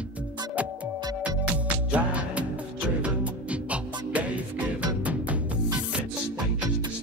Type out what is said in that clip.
Drive driven, they've given. It's dangerous to